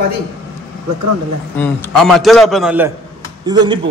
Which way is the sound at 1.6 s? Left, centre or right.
Centre.